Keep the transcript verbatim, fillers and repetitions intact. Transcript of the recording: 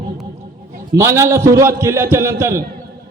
मानायला सुरुवात केल्याच्या नंतर.